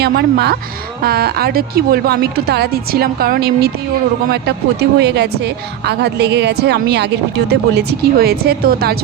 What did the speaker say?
আমার মা। আর কি বলবো, আমি একটু তাড়া দিচ্ছিলাম, কারণ এমনিতেই ওর ওরকম একটা ক্ষতি হয়ে গেছে, আঘাত লেগে গেছে। আমি আগের ভিডিওতে বলেছি কি হয়েছে, তো তার।